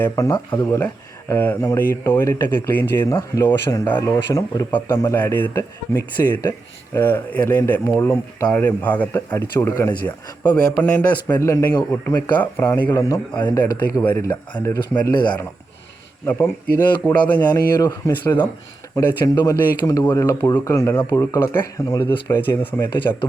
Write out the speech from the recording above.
വേപ്പെണ്ണ, അതുപോലെ നമ്മുടെ ഈ ടോയ്ലറ്റൊക്കെ ക്ലീൻ ചെയ്യുന്ന ലോഷനുണ്ട്. ആ ലോഷനും ഒരു 10 ml add ചെയ്തിട്ട് മിക്സ് ചെയ്തിട്ട് ഇലേന്റെ മുകളിലും താഴെയും ഭാഗത്ത് അടിച്ചു കൊടുക്കുകയാണ് ചെയ്യുക. അപ്പോൾ വേപ്പെണ്ണേന്റെ സ്മെല്ലുണ്ടെങ്കിൽ ഒട്ടുമിക്ക പ്രാണികളൊന്നും അതിന്റെ അടുത്തേക്ക് വരില്ല, അതിന്റെ ഒരു സ്മെല്ല് കാരണം. അപ്പം ഇത് കൂടാതെ ഞാൻ ഈ ഒരു മിശ്രിതം നമ്മുടെ ചെണ്ടുമല്ലിക്കും ഇതുപോലെയുള്ള പുഴുക്കളുണ്ടായിരുന്നു. ആ പുഴുക്കളൊക്കെ നമ്മളിത് സ്പ്രേ ചെയ്യുന്ന സമയത്ത് ചത്തു.